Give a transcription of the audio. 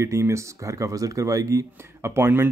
Team इस घर का विज़िट करवाएगी। अपॉइंटमेंट।